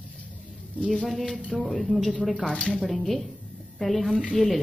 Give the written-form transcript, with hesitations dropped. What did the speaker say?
ये वाले तो मुझे थोड़े काटने पड़ेंगे, पहले हम ये ले।